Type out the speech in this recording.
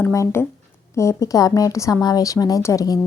Government AP cabinet సమావేశం అనేది జరిగింది.